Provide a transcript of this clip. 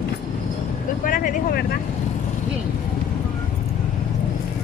Dos paras le dijo, ¿verdad? Sí.